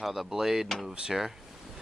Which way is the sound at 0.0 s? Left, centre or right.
Centre.